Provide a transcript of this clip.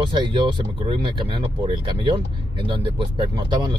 Y yo se me ocurrió irme caminando por el camellón, en donde pues pernoctaban los